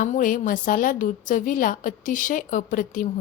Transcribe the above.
त्यामुळे मसाला दूध चवीला अतिशय अप्रतिम होते.